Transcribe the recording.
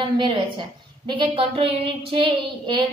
મેળવે છે. એટલે કે કંટ્રોલ યુનિટ છે એ.